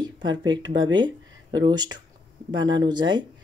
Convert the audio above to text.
পারফেক্টভাবে রোস্ট বানানো যায়।